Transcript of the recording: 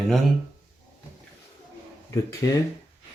이렇게.